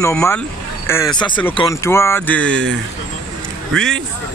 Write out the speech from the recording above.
Normal. Ça, c'est le comptoir de... Oui.